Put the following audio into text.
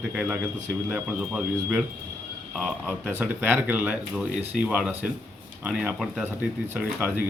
काही लागेल तर सिव्हिलला आपण जवळपास 20 बेड त्यासाठी तयार केलेला आहे, जो AC ward असेल आणि आपण त्यासाठी ती सगळी काळजी घेतो.